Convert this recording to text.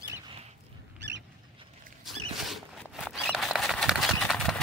(no speech)